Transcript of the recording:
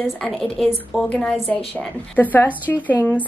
And it is organization. The first two things